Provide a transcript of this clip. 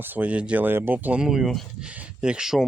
Своє ділає, бо планую, якщо.